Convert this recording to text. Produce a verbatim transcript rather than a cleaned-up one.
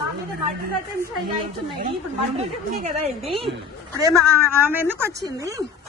Murder attempts అవుతున్నాయి. ఇప్పుడు murder అటెంప్టే కదా ఇది. ఇప్పుడేమో ఆ- ఆమె ఎందుకు వచ్చింది?